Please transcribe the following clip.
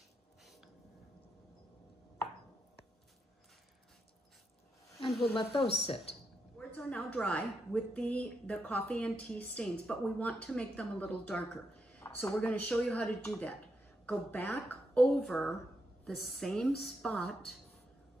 And we'll let those sit. Boards are now dry with the coffee and tea stains, but we want to make them a little darker. So we're going to show you how to do that. Go back over the same spot